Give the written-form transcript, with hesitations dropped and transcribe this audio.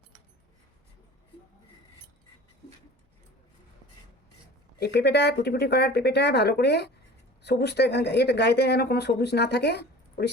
এই পেঁপেটা টুটি ফুটি করার পেঁপেটা ভালো করে সবুজটা, এটা গায়েতে যেন কোনো সবুজ না থাকে।